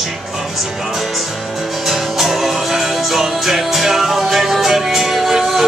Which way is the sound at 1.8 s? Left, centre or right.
Centre.